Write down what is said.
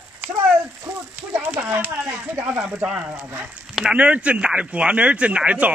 吃了土家饭，土家饭不长样了？那是真大的锅，那是真大的灶。